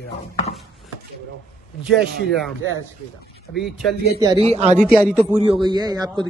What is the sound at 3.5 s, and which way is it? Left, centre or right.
Speech, centre.